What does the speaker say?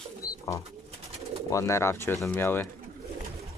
O, ładne rapcie będą miały.